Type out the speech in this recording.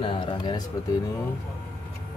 Nah, rangkaiannya seperti ini.